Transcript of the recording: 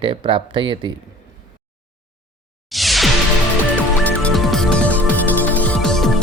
પ્રાપ્ત થઈ હતી.